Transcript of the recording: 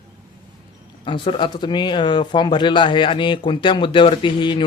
sir, आता तुम्ही form भरलेला आहे आणि कोणत्या मुद्द्यावरती ही